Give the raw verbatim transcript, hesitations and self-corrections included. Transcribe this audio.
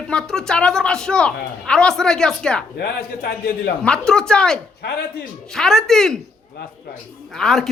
মাত্র চার হাজার পাঁচশো। হ্যাঁ। আরো আছে নাকি আজকে? দেন, আজকে চার দিয়ে দিলাম। মাত্র চার। সাড়ে তিন। সাড়ে তিন। Last price. আর।